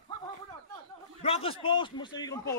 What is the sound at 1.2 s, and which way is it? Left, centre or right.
A man's voice, centre.